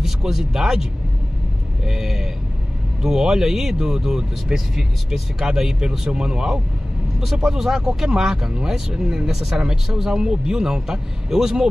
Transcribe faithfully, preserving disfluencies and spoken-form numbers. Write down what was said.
Viscosidade é, do óleo aí, do, do, do especificado aí pelo seu manual, você pode usar qualquer marca, não é necessariamente você usar o Mobil não, tá? Eu uso Mobil.